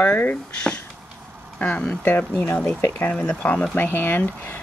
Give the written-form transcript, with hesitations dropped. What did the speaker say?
Large. That, you know, they fit kind of in the palm of my hand.